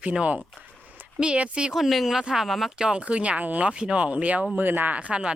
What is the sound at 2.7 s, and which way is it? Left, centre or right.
Speech, centre.